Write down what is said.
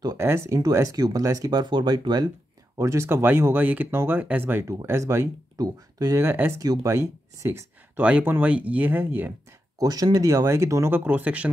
तो S into S cube मतलब S की पावर 4/12, और जो इसका वाई होगा ये कितना होगा S by 2, S by 2, तो ये जाएगा S cube by 6। तो आई अपॉन वाई ये है, ये क्वेश्चन में दिया हुआ है कि दोनों का क्रॉस सेक्शन।